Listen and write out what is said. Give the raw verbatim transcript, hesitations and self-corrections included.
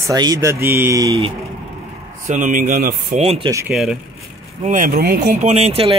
Saída de, se eu não me engano, a fonte, acho que era. Não lembro, um componente elétrico.